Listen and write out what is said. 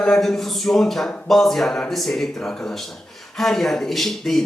Yerlerde nüfus yoğunken bazı yerlerde seyrektir arkadaşlar. Her yerde eşit değil.